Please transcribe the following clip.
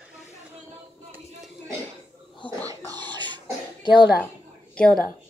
Oh my gosh. Gilda. Gilda.